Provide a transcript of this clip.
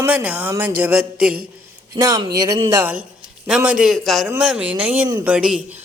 நாம ஜபத்தில் நாம் இருந்தால் நமது கர்ம வினையின்படி.